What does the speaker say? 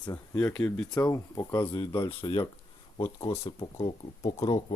Як і обіцяв, показую далі, як откоси покроково.